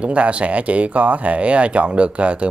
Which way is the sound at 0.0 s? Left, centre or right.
Right.